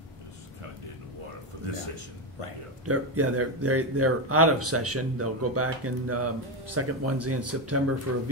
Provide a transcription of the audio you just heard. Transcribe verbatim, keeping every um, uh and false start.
It's kind of dead in the water for this Yeah. session. Right. Yeah. They're, yeah, they're, they're, they're out of session. They'll go back in, um, second Wednesday in September for a